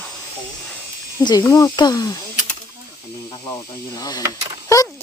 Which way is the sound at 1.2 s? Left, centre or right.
Centre.